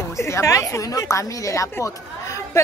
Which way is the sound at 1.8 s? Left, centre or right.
Left.